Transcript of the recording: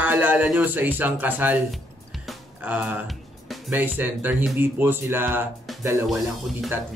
Naalala nyo sa isang kasal, may center, hindi po sila dalawa lang, kundi tatlo.